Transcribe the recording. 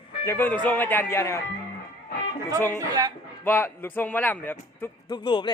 อยากเบิ่งลูกทรงอาจารย์เบียร์นะครับ ลูกทรง บ่ ลูกทรงหมอลำแบบทุกรูปเลย